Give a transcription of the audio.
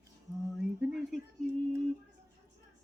어이구, 내 새끼.